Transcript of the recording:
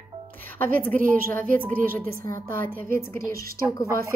Aveți grijă, aveți grijă de sănătate, aveți grijă. Știu că vă